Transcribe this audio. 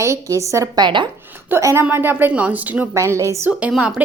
એ કેસર પેડા. તો એના માટે આપણે એક નોનસ્ટિકનું પેન લઈશું. એમાં આપણે